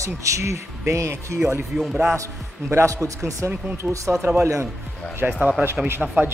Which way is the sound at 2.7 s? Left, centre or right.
Right.